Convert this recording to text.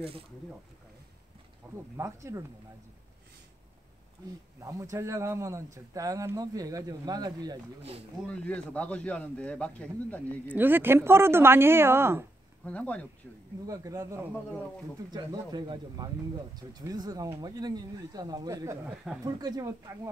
에도 관계가 없을까요? 그 막지를 못하지. 나무 전략하면은 적당한 높이 해가지고 막아줘야지. 위에를. 보온을 위해서 막아줘야 하는데 막기가 힘든다는 얘기예요. 요새 댐퍼로도 많이 해요. 그건 상관이 없죠. 이게. 누가 그러더라고. 안 막으려고 불특정 높이 해가지고 막는 거. 저 주유소 가면 막 이런 게 있잖아. 뭐 이런 거. 불 꺼지면 딱.